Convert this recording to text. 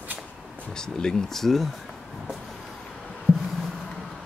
这是灵芝。